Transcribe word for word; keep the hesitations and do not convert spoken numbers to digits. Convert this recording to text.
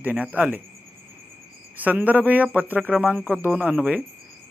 देण्यात आले. संदर्भीय पत्र क्रमांक दोन अन्वये.